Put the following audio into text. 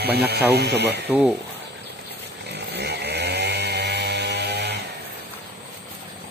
Banyak saung coba tuh.